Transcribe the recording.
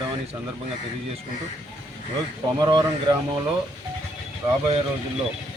ఈ సందర్భంగా తెలియజేసుకుంటూ, కొమరవరం గ్రామంలో రాబోయే రోజుల్లో